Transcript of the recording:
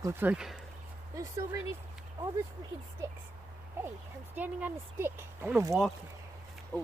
Looks like there's so many, all these freaking sticks. Hey, I'm standing on a stick. I want to walk.